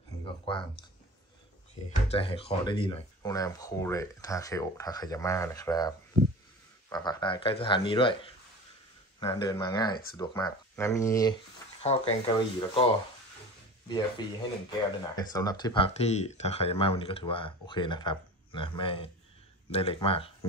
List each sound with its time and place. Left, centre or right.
0.2 s a sound: centre
1.9 s speech: left
11.8 s speech: left
13.8 s speech: centre